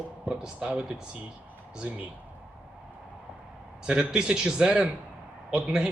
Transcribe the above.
Протиставити цій зимі. Серед тисячі зерен одне.